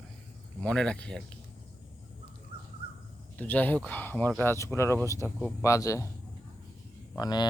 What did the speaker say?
মনে রাখি আর কি। তো যাই হোক, আমার গাছগুলোর অবস্থা খুব বাজে, মানে।